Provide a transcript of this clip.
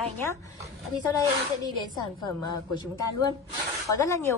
Nhá. Thì sau đây em sẽ đi đến sản phẩm của chúng ta luôn. Có rất là nhiều.